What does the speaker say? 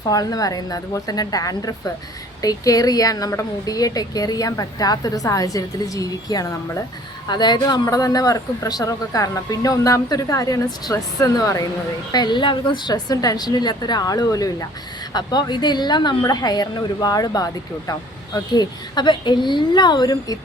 Fall എന്ന് പറയുന്നത്. അതുപോലെ തന്നെ dandruff take care ചെയ്യാൻ, നമ്മുടെ മുടിയെ ടേക്ക് കെയർ ചെയ്യാൻ പറ്റാത്തൊരു സാഹചര്യത്തിൽ ജീവിക്കുകയാണ് നമ്മൾ. അതായത് നമ്മുടെ തന്നെ വർക്കും പ്രഷറൊക്കെ കാരണം. പിന്നെ ഒന്നാമത്തെ ഒരു കാര്യമാണ് സ്ട്രെസ്സ് എന്ന് പറയുന്നത്. ഇപ്പം എല്ലാവർക്കും സ്ട്രെസ്സും ടെൻഷനും ഇല്ലാത്ത ഒരാൾ പോലും ഇല്ല. അപ്പോൾ ഇതെല്ലാം നമ്മുടെ ഹെയറിനെ ഒരുപാട് ബാധിക്കും കേട്ടോ. ഓക്കെ, അപ്പോൾ എല്ലാവരും.